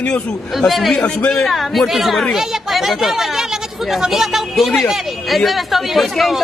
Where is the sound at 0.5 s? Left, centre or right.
Centre.